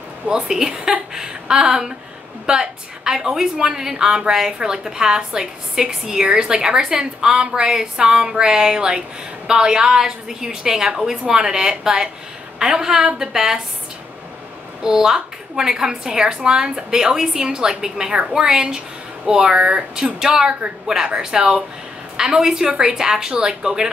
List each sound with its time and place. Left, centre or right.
0.5 s a woman's voice: centre
14.8 s a woman's voice: centre